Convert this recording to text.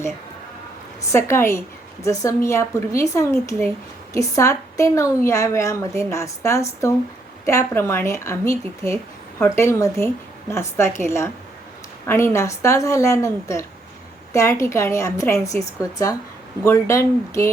सकाळी जसं मी यापूर्वी सांगितले की 7 ते 9 या वेळामध्ये नाश्ता असतो, त्याप्रमाणे आम्ही तिथे हॉटेलमध्ये नाश्ता केला आणि नाश्ता झाल्यानंतर त्या ठिकाणी आम्ही फ्रान्सिस्कोचा गोल्डन गेट.